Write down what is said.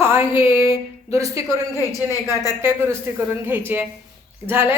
काय हे दुरुस्ती करून घ्यायची नाही का? त्यात काय दुरुस्ती करून घ्यायची आहे? झालं.